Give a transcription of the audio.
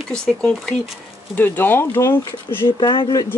Que c'est compris dedans, donc j'épingle.